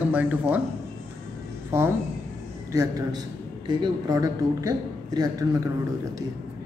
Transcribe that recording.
Combine to form reactants, ठीक है, वो प्रोडक्ट टूट के रिएक्टेंट में कन्वर्ट हो जाती है।